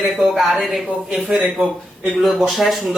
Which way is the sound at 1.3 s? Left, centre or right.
Right.